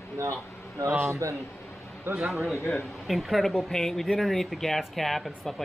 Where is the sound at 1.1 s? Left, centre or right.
Right.